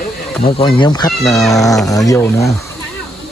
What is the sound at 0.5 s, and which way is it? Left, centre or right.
Speech, centre.